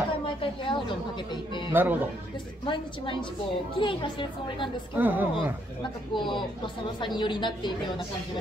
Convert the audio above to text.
回毎回ヘアオイルをかけていて、なるほど。で、毎日毎日こう綺麗にはしてるつもりなんですけど、なんかこうバサバサによりなっていくような感じが。